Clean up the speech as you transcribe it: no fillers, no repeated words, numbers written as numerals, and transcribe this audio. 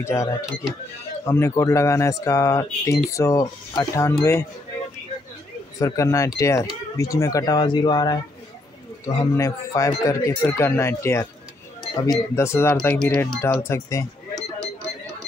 जा रहा है, ठीक है। हमने कोड लगाना है इसका 398, फिर करना है टेयर, बीच में कटा हुआ ज़ीरो आ रहा है तो हमने 5 करके फिर करना है टेयर। अभी 10,000 तक भी रेट डाल सकते हैं।